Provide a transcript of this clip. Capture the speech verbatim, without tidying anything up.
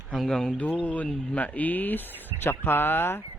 Hanggang dun, mais, tsaka.